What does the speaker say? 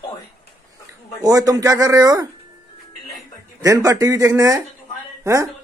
ओए, तुम क्या कर रहे हो? दिन भर टीवी देखना है, हैं?